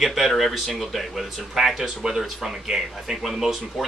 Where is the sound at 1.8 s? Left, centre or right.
Centre.